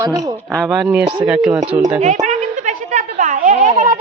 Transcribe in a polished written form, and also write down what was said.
আবার নিয়ে এসছে কাকিমা চুল, দেখো। কিন্তু বেশি দেবা।